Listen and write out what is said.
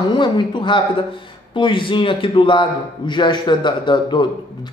1 é muito rápida. Plusinho aqui do lado, o gesto é do